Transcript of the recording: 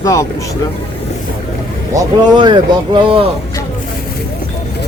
Da 60 lira. Baklava ye baklava.